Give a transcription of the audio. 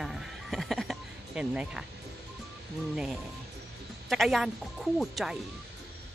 เห็นไหมคะ แน่ จักรยานคู่ใจ